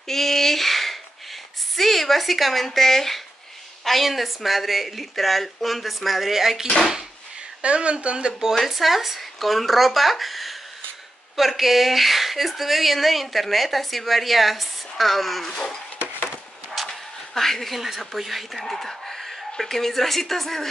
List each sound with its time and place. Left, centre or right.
0.0 s a sound: centre
1.8 s a woman's voice: centre
7.6 s a woman's voice: right
8.5 s speech: centre
15.5 s a sound: centre
17.7 s speech: centre